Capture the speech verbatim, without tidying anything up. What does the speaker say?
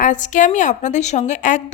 আজকে আমি আপনাদের সঙ্গে একদম।